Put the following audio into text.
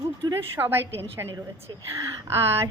জুড়ে সবাই টেনশানে রয়েছে। আর।